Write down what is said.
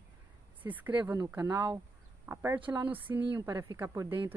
Se inscreva no canal, aperte lá no sininho para ficar por dentro.